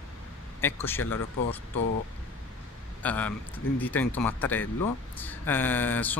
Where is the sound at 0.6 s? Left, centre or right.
Centre.